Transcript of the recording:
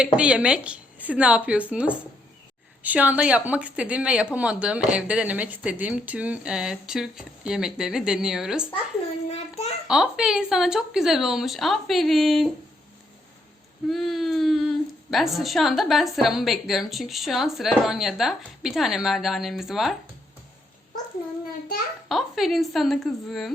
Sürekli yemek. Siz ne yapıyorsunuz? Şu anda yapmak istediğim ve yapamadığım, evde denemek istediğim tüm Türk yemeklerini deniyoruz. Bak nerede? Aferin sana, çok güzel olmuş. Aferin. Şu anda ben sıramı bekliyorum. Çünkü şu an sıra Ronya'da. Bir tane merdanemiz var. Bak nerede? Aferin sana kızım.